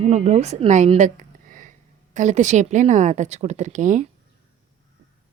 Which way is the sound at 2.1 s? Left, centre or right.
Right.